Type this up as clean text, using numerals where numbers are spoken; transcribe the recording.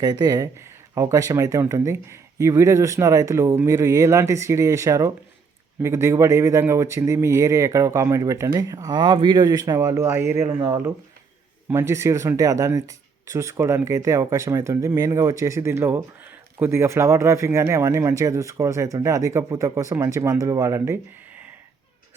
అయితే అవకాశం అయితే ఉంటుంది. ఈ వీడియో చూసిన రైతులు మీరు ఎలాంటి సీడ్ వేశారో, మీకు దిగుబడి ఏ విధంగా వచ్చింది, మీ ఏరియా ఎక్కడో కామెంట్ పెట్టండి. ఆ వీడియో చూసిన వాళ్ళు, ఆ ఏరియాలో ఉన్న వాళ్ళు మంచి సీడ్స్ ఉంటే దాన్ని చూసుకోవడానికి అయితే అవకాశం అవుతుంది. మెయిన్గా వచ్చేసి దీనిలో కొద్దిగా ఫ్లవర్ డ్రాపింగ్ కానీ అవన్నీ మంచిగా చూసుకోవాల్సి అవుతుంటే అధిక పూత కోసం మంచి మందులు వాడండి.